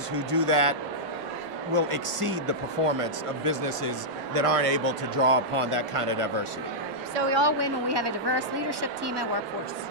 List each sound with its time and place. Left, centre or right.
0.1 s a woman's voice: right